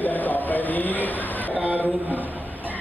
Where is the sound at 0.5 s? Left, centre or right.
Left.